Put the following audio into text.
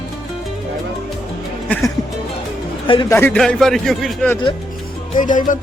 Driver বসে আছে, এই ড্রাইভার।